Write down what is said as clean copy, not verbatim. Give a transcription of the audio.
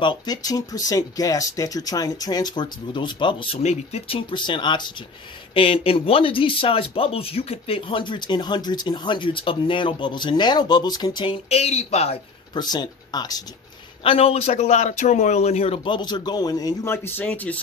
About 15% gas that you're trying to transfer through those bubbles. So maybe 15% oxygen. And in one of these size bubbles, you could fit hundreds and hundreds and hundreds of nanobubbles. And nanobubbles contain 85% oxygen. I know it looks like a lot of turmoil in here. The bubbles are going, and you might be saying to yourself,